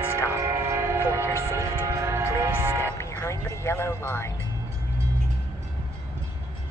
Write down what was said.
Stop. For your safety, please step behind the yellow line.